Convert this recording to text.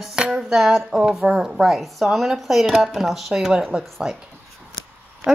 Serve that over rice. So I'm going to plate it up and I'll show you what it looks like.